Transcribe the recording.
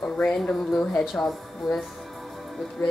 A random blue hedgehog with red.